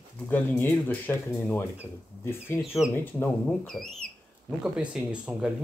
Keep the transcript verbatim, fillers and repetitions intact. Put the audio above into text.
Do galinheiro do Xeque Ninoni, cara. Definitivamente não, nunca. Nunca pensei nisso. São galinhas.